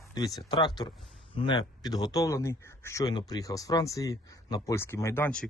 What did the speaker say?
Дивіться, трактор не підготовлений, щойно приїхав з Франції на польський майданчик.